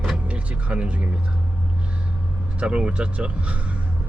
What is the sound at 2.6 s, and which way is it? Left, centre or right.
Speech, right.